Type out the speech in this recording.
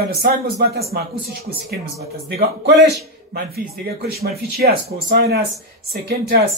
Sine مثبت است، معکوسش cosecant مثبت است. دیگه کلش منفی است. دیگه کلش منفی چی است؟ Cosine است، secant است.